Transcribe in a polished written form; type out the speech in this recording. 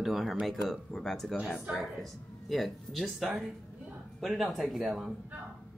Doing her makeup. We're about to go have breakfast. Yeah, just started? Yeah. But it don't take you that long. No.